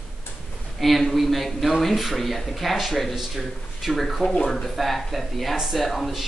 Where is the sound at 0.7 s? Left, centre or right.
Centre.